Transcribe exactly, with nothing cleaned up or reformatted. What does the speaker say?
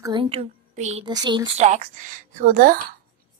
Going to pay the sales tax, so the